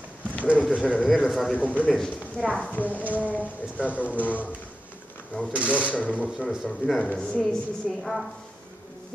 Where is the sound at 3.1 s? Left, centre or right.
Left.